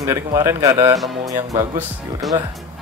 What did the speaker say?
Dari kemarin gak ada nemu yang bagus, ya udahlah.